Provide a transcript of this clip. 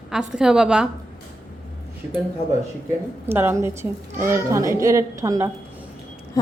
আস্তে খাও বাবা। চিকেন খাবা? চিকেন। দাঁড়াও, আমি দিচ্ছি। এটা ঠান্ডা, এটা ঠান্ডা।